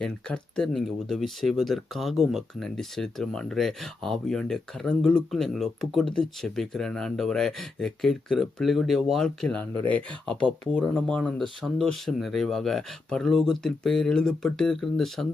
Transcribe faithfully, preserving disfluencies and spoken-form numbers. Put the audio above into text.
என் கர்த்தர் நீங்கள் உதவி செய்வதற்காக உமக்கு நன்றி செலுத்துகிறோம் ஆண்டவரே. ஆவியானுடைய கரங்களுக்குள் எங்களை ஒப்பு கொடுத்து செபிக்கிறேன் ஆண்டவரே. இதை கேட்கிற பிள்ளைகளுடைய வாழ்க்கையில் ஆண்டவரே அப்பா பூரணமான அந்த சந்தோஷம் நிறைவாக பரலோகத்தில் பெயர் எழுதப்பட்டிருக்கிற இந்த சந்தோஷம்.